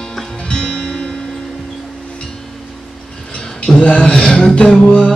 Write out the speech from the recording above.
Well, I heard there was.